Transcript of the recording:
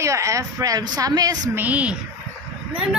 You're April. Sammy is me. No.